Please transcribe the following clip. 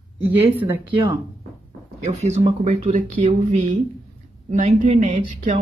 E esse daqui, ó, eu fiz uma cobertura que eu vi na internet, que é